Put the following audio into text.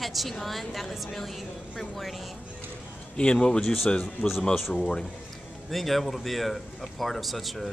Catching on, that was really rewarding. Ian, what would you say was the most rewarding? Being able to be a part of such a